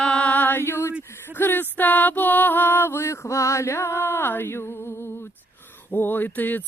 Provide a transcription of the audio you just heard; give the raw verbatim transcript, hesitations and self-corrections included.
Христа Бога вихваляють. Ой, ти.